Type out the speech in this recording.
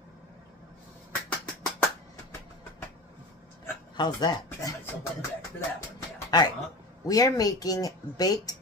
How's that? Myself on the back for that one, yeah. All right. We are making baked